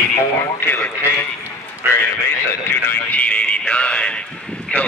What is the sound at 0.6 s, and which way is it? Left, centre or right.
Speech, left.